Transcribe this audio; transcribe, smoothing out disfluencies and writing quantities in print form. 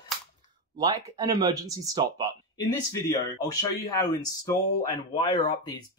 Like an emergency stop button. In this video, I'll show you how to install and wire up these